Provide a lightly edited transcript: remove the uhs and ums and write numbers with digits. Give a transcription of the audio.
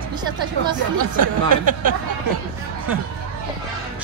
Nicht, dass gleich irgendwas fliegt hier. Nein.